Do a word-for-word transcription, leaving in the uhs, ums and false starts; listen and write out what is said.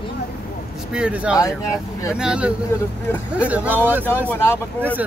The spirit is out here, man. But now look, look, listen, brother, listen, listen, listen.